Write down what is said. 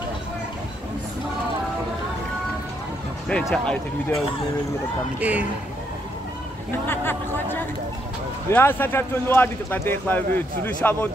მე ჩაყარეთ ეგ ვიდეო მე ვიღებ გამიჩნდა. კი. რა საქართველო არ იტყდათ ეხლა ძვლის.